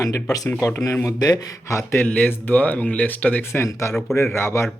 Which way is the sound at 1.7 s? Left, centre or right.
Left.